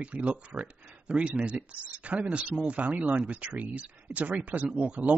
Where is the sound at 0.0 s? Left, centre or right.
Right.